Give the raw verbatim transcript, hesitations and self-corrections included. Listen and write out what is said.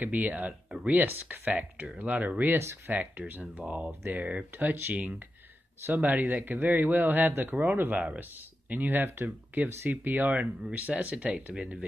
Could be a, a risk factor, a lot of risk factors involved there, touching somebody that could very well have the coronavirus, and you have to give C P R and resuscitate the individual.